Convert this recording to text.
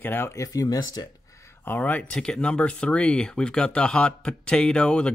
It out if you missed it. All right, ticket number 3. We've got the hot potato, the